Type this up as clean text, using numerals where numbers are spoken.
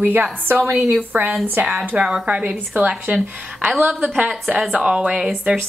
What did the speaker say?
We got so many new friends to add to our Krybabies collection. I love the pets as always. They're